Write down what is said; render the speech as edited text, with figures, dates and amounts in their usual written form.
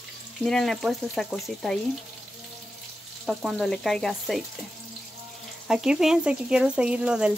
Miren, le he puesto esta cosita ahí para cuando le caiga aceite. Aquí fíjense que quiero seguir lo del